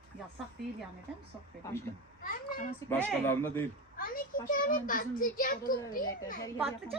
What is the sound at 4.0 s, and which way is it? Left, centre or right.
A child's voice, left.